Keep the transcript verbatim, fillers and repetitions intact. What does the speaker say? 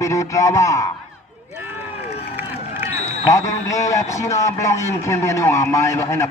Bidu drama. Kadungri F C na blong in kembiani ong amai bahai.